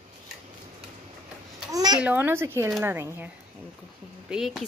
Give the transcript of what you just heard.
खिलौनों से खेलना नहीं है इनको। तो ये।